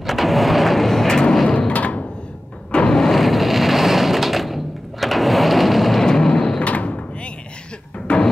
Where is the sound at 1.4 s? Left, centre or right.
Left.